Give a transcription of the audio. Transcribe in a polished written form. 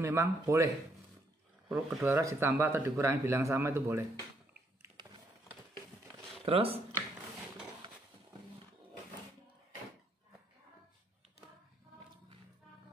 Memang boleh. Kedua ruas ditambah atau dikurangi bilang sama itu boleh. Terus.